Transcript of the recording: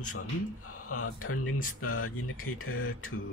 Turning the indicator to